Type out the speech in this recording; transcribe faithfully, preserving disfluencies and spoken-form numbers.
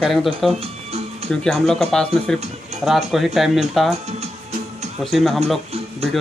करेंगे दोस्तों, क्योंकि हम लोग के पास में सिर्फ रात को ही टाइम मिलता है, उसी में हम लोग वीडियो।